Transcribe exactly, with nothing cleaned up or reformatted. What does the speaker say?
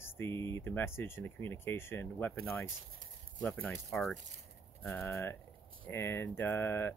The, the message and the communication, weaponized, weaponized art, uh, and uh,